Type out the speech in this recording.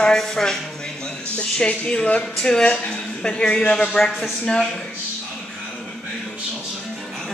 Sorry for the shaky look to it, but here you have a breakfast nook.